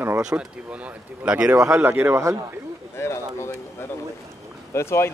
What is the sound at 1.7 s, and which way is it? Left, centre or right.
Speech, right.